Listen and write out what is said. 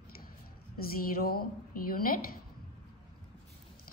0 unit.